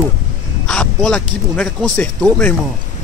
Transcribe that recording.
A bola aqui, boneca, consertou, meu irmão.